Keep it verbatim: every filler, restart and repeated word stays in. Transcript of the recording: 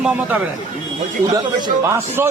মমতা ব্যানার্জি। পাঁচশো।